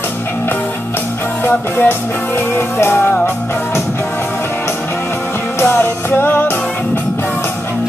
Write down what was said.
Nothing gets me down. You got it tough.